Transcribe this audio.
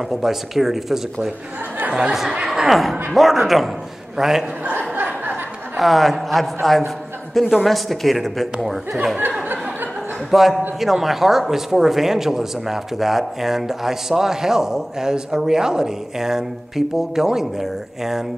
By security physically. And I was martyrdom, right? I've been domesticated a bit more today. But, you know, my heart was for evangelism after that, and I saw hell as a reality and people going there. And